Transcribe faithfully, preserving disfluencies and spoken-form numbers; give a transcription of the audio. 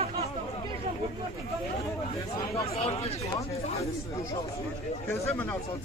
Քեզ է մնացած։